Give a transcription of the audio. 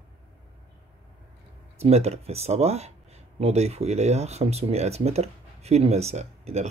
متر في الصباح، نضيف إليها 500 متر في المساء. إذا.